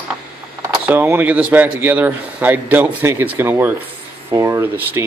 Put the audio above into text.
So I want to get this back together. I don't think it's going to work for the steam.